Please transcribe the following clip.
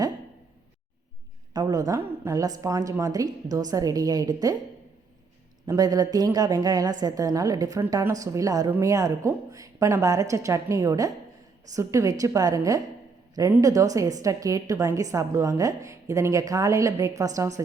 அவ்வளோதான், நல்லா ஸ்பாஞ்சு மாதிரி தோசை ரெடியாக எடுத்து நம்ம இதில் தேங்காய் வெங்காயம்லாம் சேர்த்ததுனால டிஃப்ரெண்ட்டான சுவையில் அருமையாக இருக்கும். இப்போ நம்ம அரைச்ச சட்னியோட சுட்டு வச்சு பாருங்கள். 2 தோசை எக்ஸ்ட்ரா கேட்டு வாங்கி சாப்பிடுவாங்க. இதை நீங்கள் காலையில் பிரேக்ஃபாஸ்ட்டாகவும்.